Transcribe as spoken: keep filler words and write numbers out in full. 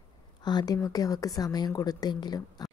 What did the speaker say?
ആദ്യമൊക്കെ അവൾക്ക് സമയം കൊടുത്തെങ്കിലും.